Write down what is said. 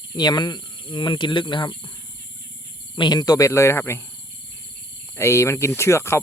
เนี่ยมันกินลึกนะครับ ไม่เห็นตัวเบ็ดเลยนะครับนี่ ไอ้มันกินเชือกเข้า